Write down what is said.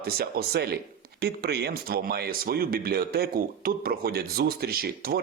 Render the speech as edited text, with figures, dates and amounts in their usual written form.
Оселі. Підприємство має свою бібліотеку, тут проходять зустрічі, творчі.